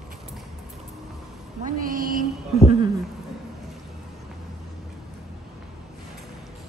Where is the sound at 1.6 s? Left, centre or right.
Right.